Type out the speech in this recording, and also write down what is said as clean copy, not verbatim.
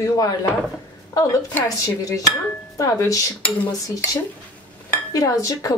Yuvarlağı alıp ters çevireceğim. Daha böyle şık durması için. Birazcık.